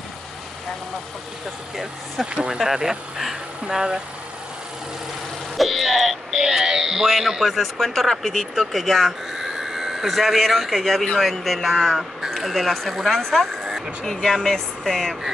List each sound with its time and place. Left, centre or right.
2.2 s speech: right
2.6 s speech: centre
5.6 s speech: centre
12.0 s speech: centre